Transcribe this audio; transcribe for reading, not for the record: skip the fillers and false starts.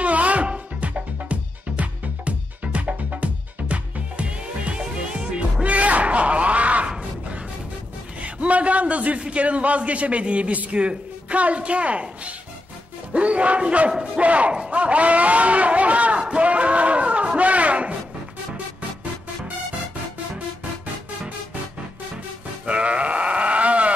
Maganda Zülfikar'ın vazgeçemediği bisküvi. Kalker.